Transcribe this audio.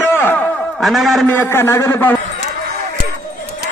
అన్నగారు మీ యొక్క నగదు.